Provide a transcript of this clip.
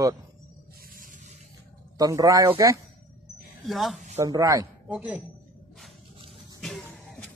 Good. Turn right, okay? Yeah. Turn right. Okay.